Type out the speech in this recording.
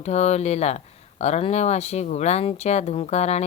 उठवलेला. अरण्यवासी घुबडांच्या धुंकाराने.